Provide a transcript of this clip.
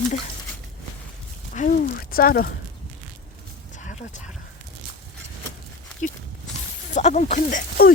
근데 아유, 짜러. 자러. 이 싹은 큰데.